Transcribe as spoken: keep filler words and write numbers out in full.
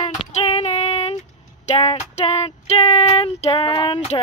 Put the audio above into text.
Dun, dun, dun, dun, dun, dun.